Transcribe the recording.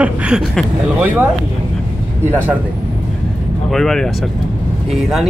Elgoibar y Lasarte. Elgoibar y Lasarte. Y Dani.